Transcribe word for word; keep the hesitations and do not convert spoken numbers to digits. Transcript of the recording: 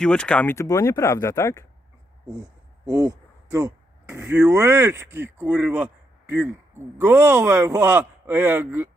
Piłeczkami to była nieprawda, tak? O, o, to piłeczki, kurwa, piłkowe, wa, jak.